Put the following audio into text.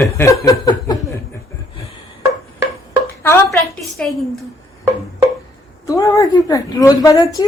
আমার প্র্যাকটিসটাই কিন্তু। তোর আবার কি প্র্যাকটিস? রোজ বাজাচ্ছিস?